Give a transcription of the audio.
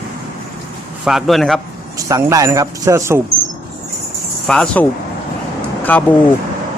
ฝากด้วยนะครับ สั่งได้นะครับ เสื้อสูบ ฝาสูบ คาบู